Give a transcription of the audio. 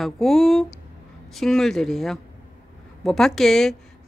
하고 식물들이에요. 뭐 밖에.